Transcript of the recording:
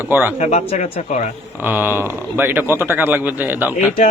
করা? হ্যাঁ, বাচ্চা কাচ্চা করা। ভাই, এটা কত টাকা লাগবে দামটা? এইটা।